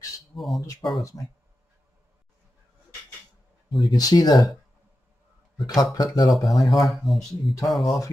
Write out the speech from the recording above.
Hold on, just bear with me. Well, you can see the cockpit lit up anyhow. You can turn it off.